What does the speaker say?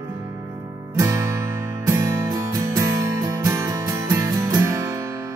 (no speech)